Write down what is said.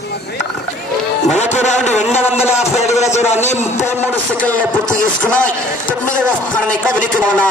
మొదటి రౌండ్ 250 అడుగుల దూరాన్ని 33 సెకండ్ల పూర్తి చేసుకున్న 9వ స్థానానికి వెనుక.